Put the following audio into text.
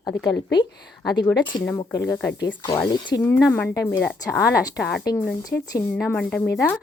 అది కలిపి అది కూడా చిన్న ముక్కలుగా కట్ చేసుకోవాలి. చిన్న మంట మీద, చాలా స్టార్టింగ్ నుంచే చిన్న మంట మీద.